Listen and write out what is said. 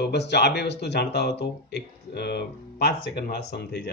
બસ, આ બે વસ્તુ જાણતા હો તો એક 5 સેકન્ડમાં સમ થઈ જાય.